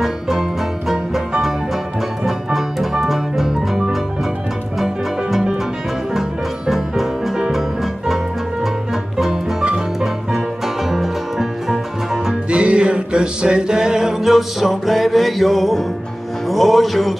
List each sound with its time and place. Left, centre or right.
0.0 s music: centre
2.2 s music: centre
6.7 s music: centre
9.2 s music: centre
12.4 s music: right; by 17.1 s centre